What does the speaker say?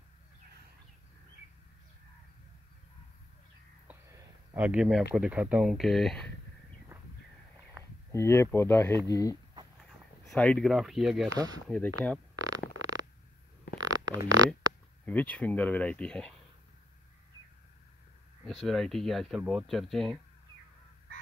आगे मैं आपको दिखाता हूँ कि ये पौधा है जी, साइड ग्राफ्ट किया गया था, ये देखें आप। और ये विच फिंगर वैरायटी है। इस वैरायटी के आजकल बहुत चर्चे हैं।